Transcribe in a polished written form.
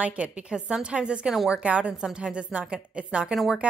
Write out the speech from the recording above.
Like it, because sometimes it's going to work out and sometimes it's not going to work out.